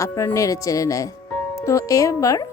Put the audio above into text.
আপনার নেড়ে চেড়ে নেয়। তো এবার